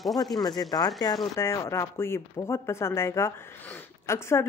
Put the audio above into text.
बहुत ही मज़ेदार तैयार होता है और आपको ये बहुत पसंद आएगा। अक्सर।